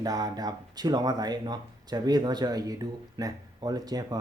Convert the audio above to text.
ဒါ ဆူလောင်ဝါသာယေနော်။ ချေပေသောချေအယေဒူ နဲ အော်လကျဲဖ။